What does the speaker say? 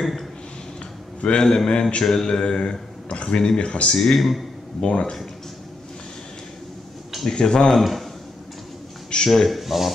ואלמנט של תכווינים יחסיים. בואו נתחיל. מכיוון.